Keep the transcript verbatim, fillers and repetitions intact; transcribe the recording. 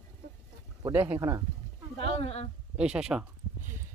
Bố đây hay không nào? Ê sao sao?